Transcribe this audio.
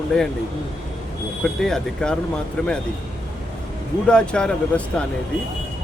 ఉండేయండి. ఒకటే అధికారులు మాత్రమే. అది గూఢాచార వ్యవస్థ అనేది.